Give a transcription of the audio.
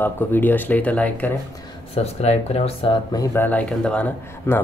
आपको वीडियो अच्छी लगी तो लाइक करें, सब्सक्राइब करें और साथ में ही बेल आइकन दबाना ना।